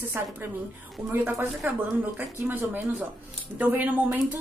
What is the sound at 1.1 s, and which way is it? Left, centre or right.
Speech, right.